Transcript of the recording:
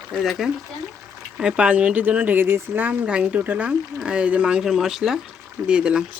এই দেখেন, আমি 5 মিনিটের জন্য ঢেকে দিয়েছিলাম, ঢাকনিটা উঠালাম, আর এই যে মাংসের মশলা দিয়ে দিলাম।